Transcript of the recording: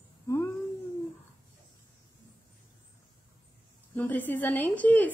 Não precisa nem de